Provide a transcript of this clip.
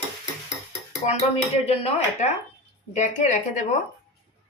15 মিনিটের জন্য এটা ডেকে রেখে দেব।